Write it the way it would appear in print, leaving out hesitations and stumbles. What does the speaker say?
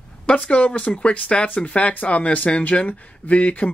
Let's go over some quick stats and facts on this engine. The